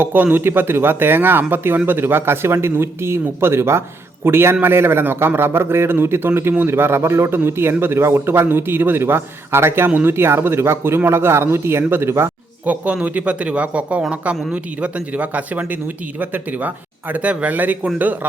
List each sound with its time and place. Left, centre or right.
0.0 s a man's voice: right
12.6 s a man's voice: centre